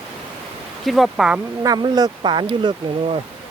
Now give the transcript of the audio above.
คิดว่าปลาน้ำมันเลิกปลาอยู่เลิกเนี่ยเนาะ